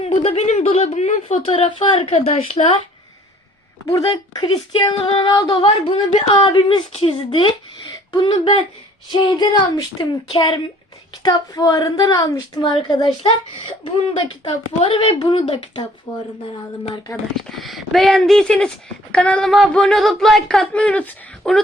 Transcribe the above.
Bu da benim dolabımın fotoğrafı arkadaşlar. Burada Cristiano Ronaldo var. Bunu bir abimiz çizdi. Bunu ben şeyden almıştım. Kitap fuarından almıştım arkadaşlar. Bunu da kitap fuarı ve bunu da kitap fuarından aldım arkadaşlar. Beğendiyseniz kanalıma abone olup like atmayı unutmayın.